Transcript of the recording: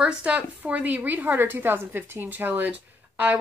First up for the Read Harder 2015 challenge, I